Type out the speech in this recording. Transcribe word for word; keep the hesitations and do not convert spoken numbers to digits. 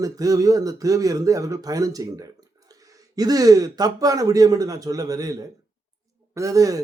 தேவையோ அந்த தேவையிலிருந்து அவர்கள் பயணம் செய்கின்றார்கள். இது தப்பான விடயம் என்று நான் சொல்ல வரையில. அதாவது.